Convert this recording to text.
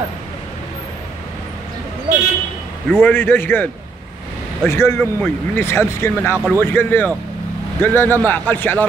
الوالد اش قال؟ اش قال لامي مني سحب مسكين من عقل؟ واش قال لها؟ قال لها أنا ما عقلتش على.